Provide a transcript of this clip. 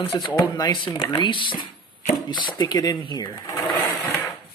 Once it's all nice and greased, you stick it in here.